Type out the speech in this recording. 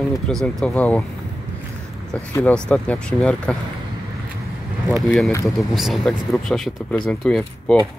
Nie prezentowało. Za chwilę ostatnia przymiarka. Ładujemy to do busa. Tak z grubsza się to prezentuje po